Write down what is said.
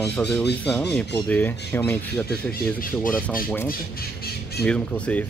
De fazer o exame e poder realmente já ter certeza que seu coração aguenta, mesmo que você